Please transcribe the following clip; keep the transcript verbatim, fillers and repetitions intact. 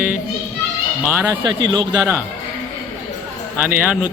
महाराष्ट्राची लोकधारा आणि ह्या नृत्य.